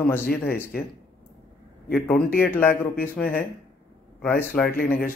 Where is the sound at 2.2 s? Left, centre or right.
Left.